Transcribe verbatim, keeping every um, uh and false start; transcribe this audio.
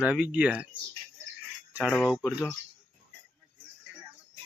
આવી ગયા ઝાડવા ઉપર જો.